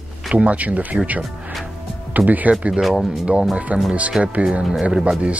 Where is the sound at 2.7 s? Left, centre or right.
Centre.